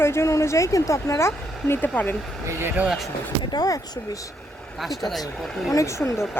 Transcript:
প্রয়োজন অনুযায়ী কিন্তু আপনারা নিতে পারেন। এই যে এটাও 120। এটাও 120। কাজটা দেখেন কত অনেক সুন্দর।